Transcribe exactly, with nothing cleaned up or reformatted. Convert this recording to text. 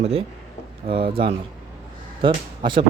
जाणार. तर अशा.